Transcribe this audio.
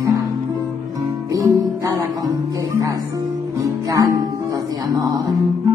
Pintada con quejas y cantos de amor.